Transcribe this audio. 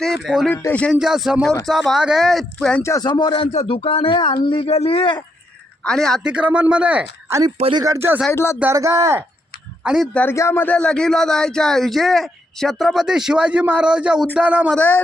ते पोलीस स्टेशनच्या समोरचा भाग आहे. यांच्या समोर यांचं दुकान आहे अनलिगली आणि अतिक्रमणमध्ये, आणि पलीकडच्या साईडला दर्गा आहे आणि दर्ग्यामध्ये लगीला जायच्या ऐवजी छत्रपती शिवाजी महाराजांच्या उद्यानामध्ये.